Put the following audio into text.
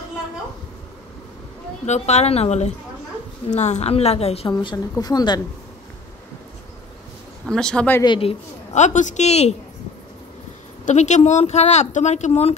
পারে না বলে। না আমি লাগাই, সমস্যা নেই। খুব ফোন দেন, আমরা সবাই রেডি। ও পুচকি, তুমি কি মন খারাপ? তোমার কি মন?